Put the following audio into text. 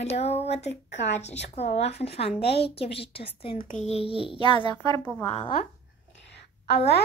Мальовувати качечку Лала Фанфан. Деякі вже частинки її я зафарбувала, але